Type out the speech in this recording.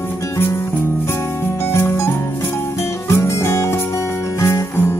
(no speech)